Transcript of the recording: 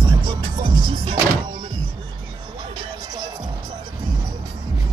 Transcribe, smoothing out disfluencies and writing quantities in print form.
What the fuck is you smoking on me? Red Camaro, white red stripes, don't try to be OPP.